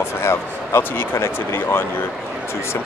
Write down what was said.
Also have LTE connectivity on your two SIM.